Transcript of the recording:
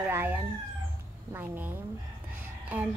Ryan, my name. And